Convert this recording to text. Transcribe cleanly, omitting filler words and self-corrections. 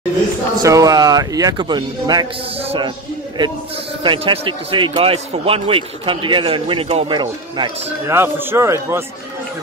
So, Jakob and Max, it's fantastic to see guys for 1 week come together and win a gold medal, Max. Yeah, for sure. It was.